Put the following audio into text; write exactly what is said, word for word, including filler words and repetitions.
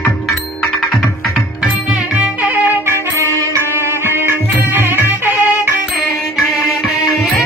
(no speech)